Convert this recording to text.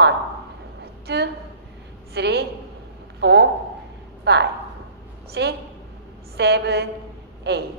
1, 2, 3, 4, 5, 6, 7, 8.